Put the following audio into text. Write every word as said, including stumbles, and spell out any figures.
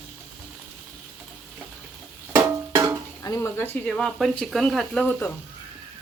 आणि मगाशी जेव्हा आपण चिकन घातलं होतं.